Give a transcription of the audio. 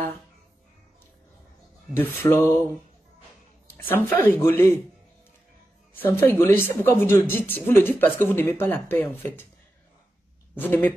De Flore. Ça me fait rigoler. Ça me fait rigoler. Je sais pourquoi vous le dites. Vous le dites parce que vous n'aimez pas la paix, en fait. Vous n'aimez